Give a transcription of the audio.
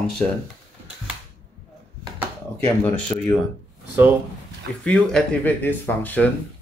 Function. Okay, I'm going to show you. So if you activate this function,